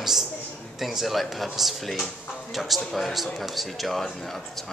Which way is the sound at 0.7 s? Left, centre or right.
Centre.